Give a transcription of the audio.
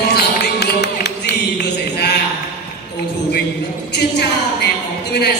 Không dám bình luận những gì vừa xảy ra. Cầu thủ mình vẫn chuyên gia ném bóng từ bên này.